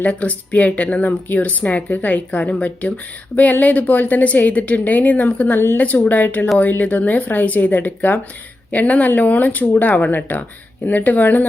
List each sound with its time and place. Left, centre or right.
0.0 s a woman's voice: left